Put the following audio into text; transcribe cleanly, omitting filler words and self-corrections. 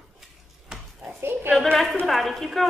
Build the rest of the body. Keep going.